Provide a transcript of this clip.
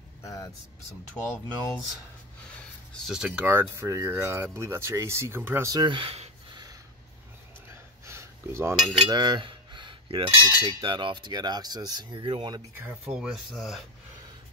That's some 12 mils. It's just a guard for your, I believe that's your AC compressor. Goes on under there. You're gonna have to take that off to get access. You're gonna want to be careful with